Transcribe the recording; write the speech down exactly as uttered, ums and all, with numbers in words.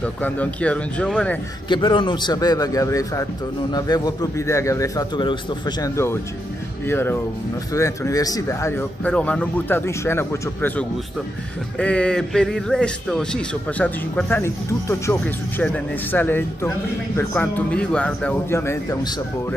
Quando anch'io ero un giovane, che però non sapeva che avrei fatto, non avevo proprio idea che avrei fatto quello che sto facendo oggi. Io ero uno studente universitario, però mi hanno buttato in scena, poi ci ho preso gusto. E per il resto, sì, sono passati cinquanta anni, tutto ciò che succede nel Salento, per quanto mi riguarda, ovviamente ha un sapore.